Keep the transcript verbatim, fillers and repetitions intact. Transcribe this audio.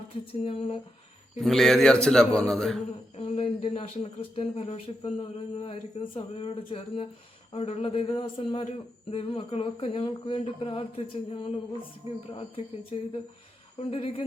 പ്രാർത്ഥിച്ച് ഞങ്ങൾ. നിങ്ങൾ ഏത് ചർച്ചിലാണ് പോകുന്നത്? ഞങ്ങൾ Indian national Christian fellowship എന്ന് പറയുന്നതായിരിക്കും സഭയോട് ചേർന്ന് അവിടെയുള്ള ദൈവദാസന്മാരും ദൈവമക്കളും ഒക്കെ ഞങ്ങൾക്ക് വേണ്ടി പ്രാർത്ഥിച്ച് ഞങ്ങൾ ഉപവസിക്കുകയും പ്രാർത്ഥിക്കുകയും ചെയ്ത് കൊണ്ടിരിക്കുന്നു.